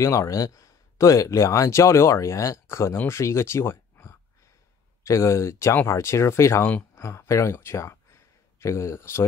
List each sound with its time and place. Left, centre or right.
0.0 s speech: left